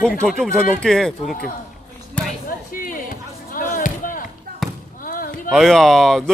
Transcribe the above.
공 좀 더 높게 해, 더 높게. 그렇지. 아, 여기 봐. 아, 여기 봐. 아야, 너.